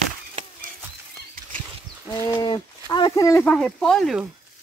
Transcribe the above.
Ah, vai querer levar repolho?